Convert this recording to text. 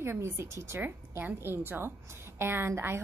Your music teacher and angel, and I